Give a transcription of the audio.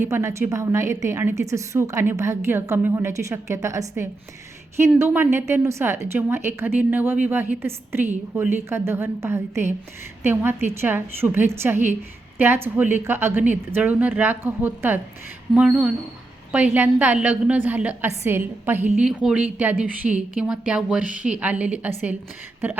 पणाची भावना येते आणि तिचं सुख आणि भाग्य कमी होण्याची शक्यता असते. हिंदू मान्यतेनुसार जेव्हा एखादी नवविवाहित स्त्री होलिका दहन पाहते, तेव्हा तिच्या शुभेच्छाही त्याच होलिका अग्नीत जळून राख होतात. म्हणून पहिल्यांदा लग्न झालं असेल, पहिली होळी त्या दिवशी किंवा त्या वर्षी आलेली असेल तर.